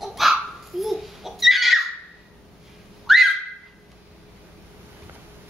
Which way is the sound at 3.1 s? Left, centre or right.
Centre.